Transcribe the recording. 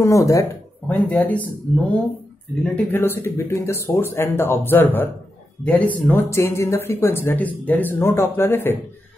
Know that when there is no relative velocity between the source and the observer, there is no change in the frequency, that is, there is no Doppler effect.